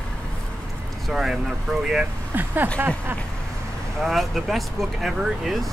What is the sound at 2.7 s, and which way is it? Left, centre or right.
Speech, right.